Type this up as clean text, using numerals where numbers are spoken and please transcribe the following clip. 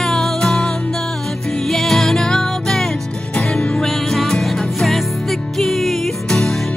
On the piano bench, and when I pressed the keys,